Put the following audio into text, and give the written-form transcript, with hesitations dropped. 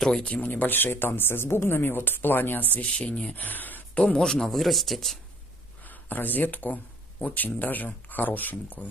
Строить ему небольшие танцы с бубнами вот в плане освещения, то можно вырастить розетку очень даже хорошенькую.